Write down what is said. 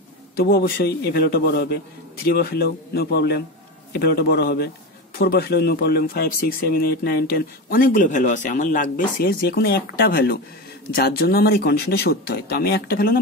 তবু অবশ্যই এই ভ্যালুটা বড় হবে। 3 বসালেও নো প্রবলেম, এই ভ্যালুটা বড় হবে। 4 বসালেও no problem, 5 6 7 8 9 10 অনেকগুলো ভ্যালু আছে। আমার লাগবে সে যে কোনো একটা ভ্যালু যার জন্য আমার এই কন্ডিশনটা সত্য হয়। তো আমি একটা ভ্যালু না।